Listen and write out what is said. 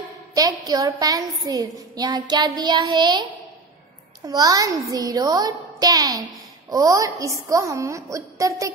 Take your pencil. यहाँ क्या दिया है? 1 0 10 और इसको हम उत्तर।